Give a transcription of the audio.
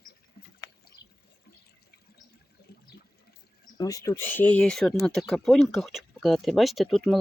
Ось тут ще є одна така понька, хочу показати. Бачите, тут